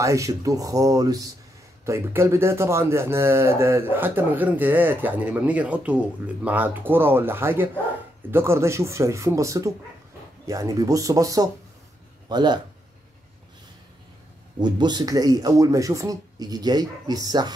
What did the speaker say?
عايش الدور خالص. طيب الكلب ده طبعا ده إحنا ده حتى من غير انتهاءات، يعني لما بنيجي نحطه مع كرة ولا حاجة، الدكر ده شوف شايفين بصته، يعني بيبص بصة ولا، وتبص تلاقيه أول ما يشوفني يجي جاي يتسحب.